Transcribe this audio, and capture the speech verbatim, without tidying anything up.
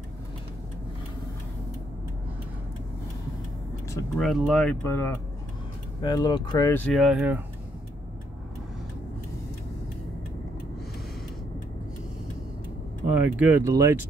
It's a red light, but uh, got a little crazy out here. All right, good. The light's